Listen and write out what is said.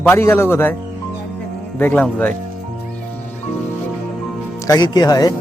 বাড়ি গেল কোথায়? দেখলাম তো তাই। কাকি কে হয়?